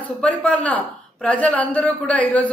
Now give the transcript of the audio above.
సుపరిపాలన ప్రజలందరూ కూడా ఈరోజు.